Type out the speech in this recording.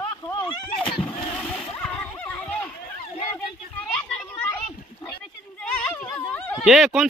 ये कौन?